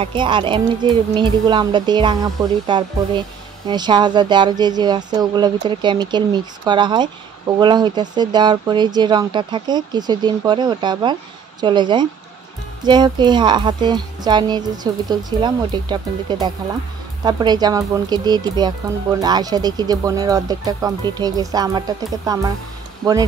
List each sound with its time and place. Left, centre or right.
0.0 s speech: centre